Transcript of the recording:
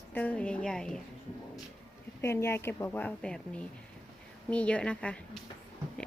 เตอร์ใหญ่ๆแฟนยายแกบอกว่าเอาแบบนี้ มีเยอะนะคะ